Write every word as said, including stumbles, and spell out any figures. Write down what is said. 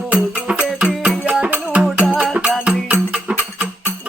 చూసేటి ఆ నిలువుట దాన్ని.